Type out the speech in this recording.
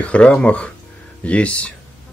Храмах есть.